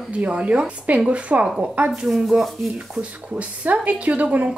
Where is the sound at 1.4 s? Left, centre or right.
Centre.